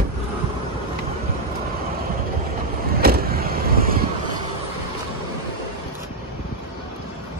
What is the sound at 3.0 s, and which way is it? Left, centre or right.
Vehicle, right.